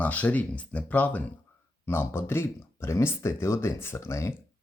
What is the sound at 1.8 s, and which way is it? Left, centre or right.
Speech, left.